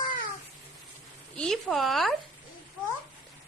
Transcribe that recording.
E for.